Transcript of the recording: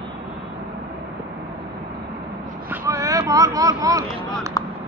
Ball ball ball.